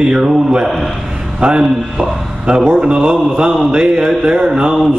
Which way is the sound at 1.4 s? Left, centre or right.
Right.